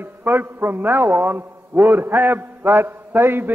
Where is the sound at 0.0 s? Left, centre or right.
Right.